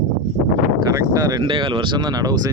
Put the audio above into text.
கரெக்டாக 2.25 வருஷம் தான் நடவு செஞ்சு.